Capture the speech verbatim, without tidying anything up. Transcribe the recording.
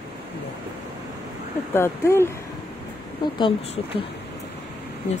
Да. Это отель. Ну, там что-то.